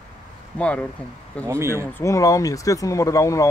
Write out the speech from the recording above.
Mare oricum. Că 1000. 1 la 1000. Scrieți un număr de la 1 la